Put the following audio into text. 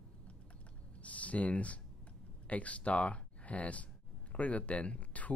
Since x star has greater than 2.